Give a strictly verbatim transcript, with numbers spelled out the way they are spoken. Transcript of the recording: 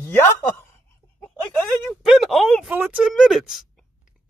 Yeah. Like, you've been home for like ten minutes.